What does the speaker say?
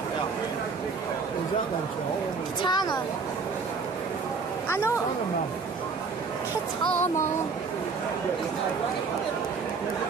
Who's that then, Joel? Katana. I know. Katana.